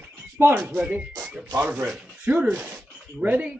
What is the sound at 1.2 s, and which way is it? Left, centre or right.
Music, centre.